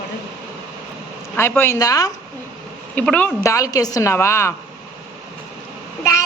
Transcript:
అయిపోయిందా? ఇప్పుడు డాల్కేస్తున్నావా?